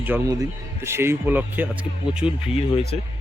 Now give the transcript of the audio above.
জন্মদিন, তো সেই উপলক্ষে আজকে প্রচুর ভিড় হয়েছে।